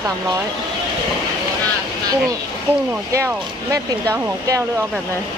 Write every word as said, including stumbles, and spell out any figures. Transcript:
สามร้อย กุ้งกุ้งหัวแก้ว แม่ติ๋มจะเอาหัวแก้วหรือเอาแบบไหน?